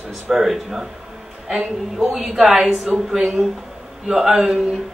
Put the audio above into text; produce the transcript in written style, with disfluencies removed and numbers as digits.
It's buried, you know. And all you guys will bring your own.